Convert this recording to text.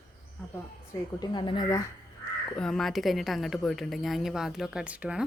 അപ്പോൾ ശ്രീകുട്ടിയും കണ്ണനും അതാ മാറ്റി കഴിഞ്ഞിട്ട് അങ്ങോട്ട് പോയിട്ടുണ്ട്. ഞാൻ ഇനി വാതിലൊക്കെ അടച്ചിട്ട് വേണം.